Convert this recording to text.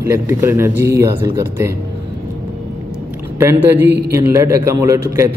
Electrical energy ही हासिल करते हैं। 10th है जी, in lead accumulator.